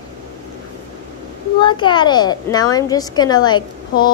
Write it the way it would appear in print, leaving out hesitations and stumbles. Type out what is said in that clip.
Look at it. Now I'm just gonna like pull.